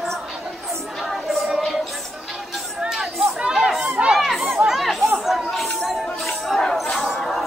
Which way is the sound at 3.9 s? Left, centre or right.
Right.